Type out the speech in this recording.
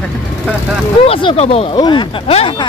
Ku raso kau bawa kau. Eh?